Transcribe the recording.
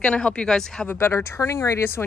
Going to help you guys have a better turning radius when